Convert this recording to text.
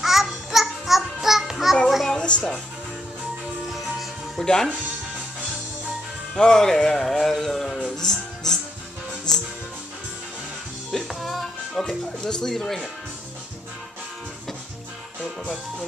What about all this stuff? We're done? Oh, okay. Okay, just leave it right here. What about?